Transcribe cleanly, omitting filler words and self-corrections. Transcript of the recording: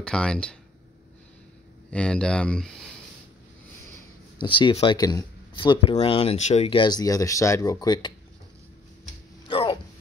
Kind. And let's see if I can flip it around and show you guys the other side real quick. Oh.